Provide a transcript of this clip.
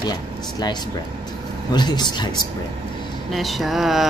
Yan, sliced bread. Wala yung sliced bread. Na siya.